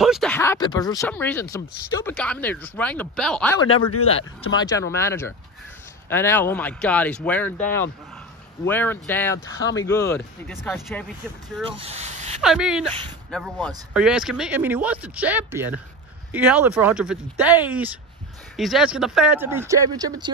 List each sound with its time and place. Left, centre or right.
0.0 s speech: centre
3.9 s speech: left
4.6 s speech: centre
11.8 s a sound: centre
12.4 s speech: centre